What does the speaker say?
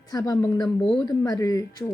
잡아먹는 모든 말을.